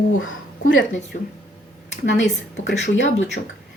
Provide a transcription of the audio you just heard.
У курятницю на низ покришу яблучок.